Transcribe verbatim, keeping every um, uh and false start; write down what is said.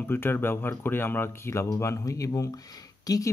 Computer ব্যবহার করে আমরা কী লাভবান হই এবং কী কী।